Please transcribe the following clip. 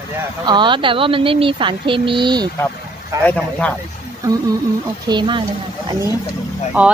อ๋อ แต่ว่ามันไม่มีสารเคมี ครับใช้ธรรมชาติ โอเคมากเลยค่ะ อันนี้ อ๋อ